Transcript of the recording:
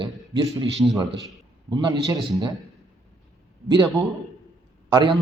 Bir sürü işiniz vardır. Bunların içerisinde bir de bu arayan.